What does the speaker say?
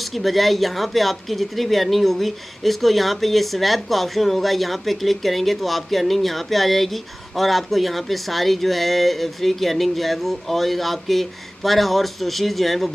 उसकी बजाय यहाँ पे आपकी जितनी भी अर्निंग होगी इसको यहाँ पे ये स्वैप का ऑप्शन होगा, यहाँ पे क्लिक करेंगे तो आपकी अर्निंग यहाँ पे आ जाएगी और आपको यहाँ पे सारी जो है फ्री की अर्निंग जो है वो और आपके पर हॉर्स सतोशीज़ जो है वो।